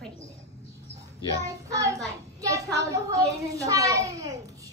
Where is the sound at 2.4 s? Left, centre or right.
Centre.